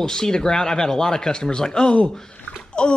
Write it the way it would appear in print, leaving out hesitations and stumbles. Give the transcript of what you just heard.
See the ground. I've had a lot of customers like, oh,